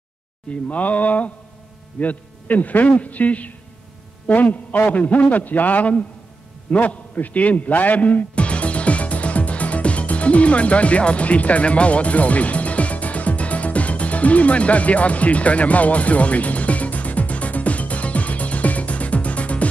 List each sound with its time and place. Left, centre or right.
0.5 s a man's voice: left
6.7 s music: left